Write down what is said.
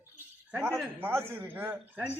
சந்திரன். மாசி இருக்கு. சந்திரன்.